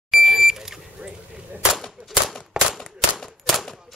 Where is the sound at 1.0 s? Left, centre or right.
Right.